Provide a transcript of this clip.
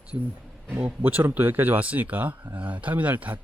지금 뭐 모처럼 또 여기까지 왔으니까 터미널 다.